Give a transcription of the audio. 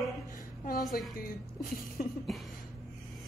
And I was like, dude.